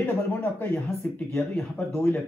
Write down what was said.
Double bond आपका यहाँ shift किया तो यहाँ पर दो इलेक्ट्रॉन।